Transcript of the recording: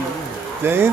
Chinese.